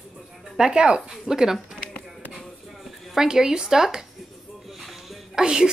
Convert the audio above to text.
Back out. Look at him. Frankie, are you stuck? Are you